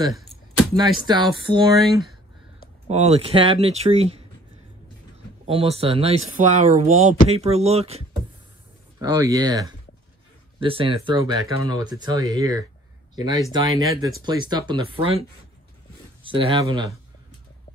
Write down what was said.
The nice style flooring, all the cabinetry, almost a nice flower wallpaper look. Oh yeah, this ain't a throwback. I don't know what to tell you here. Your nice dinette that's placed up in the front, instead of having a